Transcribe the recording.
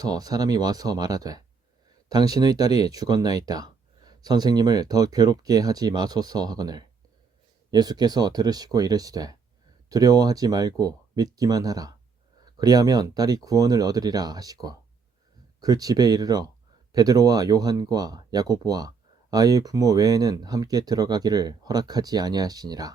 사람이 와서 말하되 당신의 딸이 죽었나이다. 선생님을 더 괴롭게 하지 마소서 하거늘 예수께서 들으시고 이르시되 두려워하지 말고 믿기만 하라. 그리하면 딸이 구원을 얻으리라 하시고 그 집에 이르러 베드로와 요한과 야고보와 아이의 부모 외에는 함께 들어가기를 허락하지 아니하시니라.